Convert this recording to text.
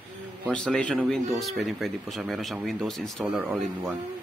For installation ng Windows, pwede po siya. Meron siyang Windows Installer All-in-One.